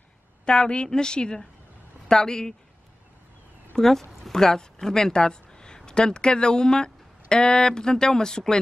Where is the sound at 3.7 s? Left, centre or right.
Centre.